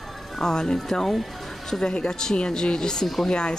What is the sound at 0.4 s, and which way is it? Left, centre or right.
Speech, left.